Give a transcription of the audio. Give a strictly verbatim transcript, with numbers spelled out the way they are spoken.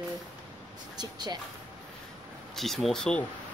Chit chat. Chismoso.